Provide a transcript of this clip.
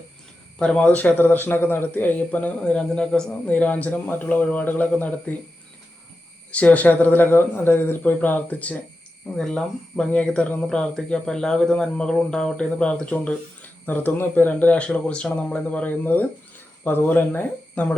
പരമാവധി ക്ഷേത്ര ദർശനമൊക്കെ നടത്തി അയ്യപ്പന് നീരാഞ്ജനം മറ്റുള്ള വഴിപാടുകളൊക്കെ നടത്തി ശിവക്ഷേത്രത്തിലൊക്കെ നല്ല രീതിയിൽ പോയി പ്രാർത്ഥിച്ച് ഇതെല്ലാം ഭംഗിയാക്കി തരണമെന്ന് പ്രാർത്ഥിക്കുക. അപ്പോൾ എല്ലാവിധ നന്മകളും ഉണ്ടാവട്ടെ എന്ന് പ്രാർത്ഥിച്ചുകൊണ്ട് നിർത്തുന്നു. ഇപ്പോൾ രണ്ട് രാശികളെ കുറിച്ചാണ് നമ്മളിന്ന് പറയുന്നത്. അപ്പോൾ അതുപോലെ തന്നെ നമ്മുടെ